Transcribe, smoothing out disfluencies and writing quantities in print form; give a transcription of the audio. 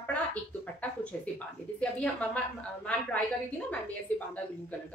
कपड़ा, एक दुपट्टा कुछ ऐसे बांधे, जैसे अभी मैम ट्राई कर रही थी ना, मैम ने ऐसे बांधा ग्रीन कलर का।